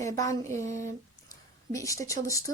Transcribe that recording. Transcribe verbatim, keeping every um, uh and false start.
Ben e, bir işte çalıştığım